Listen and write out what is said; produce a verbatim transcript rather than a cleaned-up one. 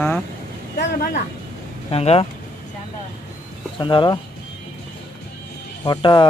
ಹಾಂ, ಹೆಂಗ ಚಂದಾರ ಒಟ್ಟ.